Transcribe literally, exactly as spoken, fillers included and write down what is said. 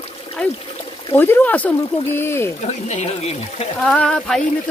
아유, 어디로 왔어, 물고기? 여기 있네, 여기. 아, 바위 밑으로.